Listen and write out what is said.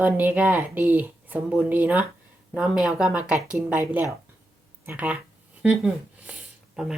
ต้นนี้ก็ดีสมบูรณ์ดีเนาะน้องแมวก็มากัดกินใบไปแล้ว นะคะ ประมาณ